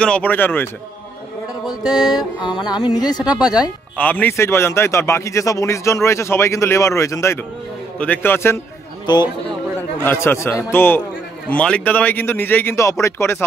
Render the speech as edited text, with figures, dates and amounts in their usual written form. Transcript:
Operator রয়েছে? Operator বলতে মানে আমি নিজেই সেট বাজাই। আপনিই সেট বাজান, তাই তো? আর বাকি যেসব 19 জন রয়েছে সবাই কিন্তু লেবার রয়েছেন, তাই তো? তো দেখতে পাচ্ছেন তো। আচ্ছা আচ্ছা, তো মালিক দাদাভাই কিন্তু নিজেই কিন্তু অপারেট করে।